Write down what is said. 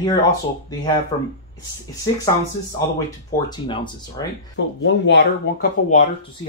Here also, they have from 6 ounces all the way to 14 ounces, all right? Put one cup of water to see